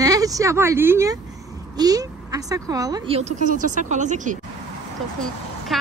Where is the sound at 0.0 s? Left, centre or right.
Centre.